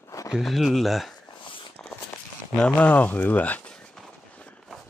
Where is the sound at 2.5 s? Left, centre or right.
Centre.